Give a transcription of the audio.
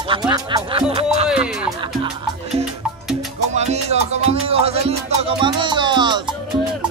Como amigos, Joselito, como amigos.